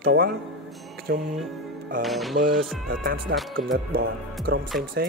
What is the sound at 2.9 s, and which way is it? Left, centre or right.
Speech, right.